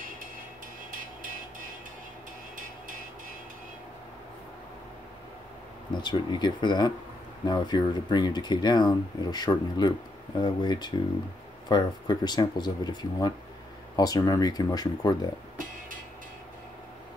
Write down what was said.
And that's what you get for that. Now if you were to bring your decay down, it'll shorten your loop. A way to fire off quicker samples of it if you want. Also remember, you can motion record that.